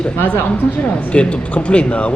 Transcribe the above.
맞아, 엄청 싫어하지. 그게 또 complain 나오고.